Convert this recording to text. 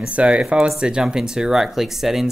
So if I was to jump into right click settings,